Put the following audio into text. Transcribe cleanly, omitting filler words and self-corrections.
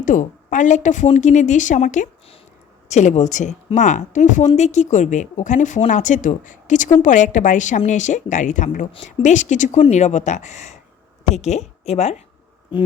তো পারলে একটা ফোন কিনে দিস আমাকে। ছেলে বলছে, মা তুমি ফোন দিয়ে কি করবে, ওখানে ফোন আছে তো। কিছুক্ষণ পরে একটা বাড়ির সামনে এসে গাড়ি থামলো। বেশ কিছুক্ষণ নীরবতা থেকে এবার।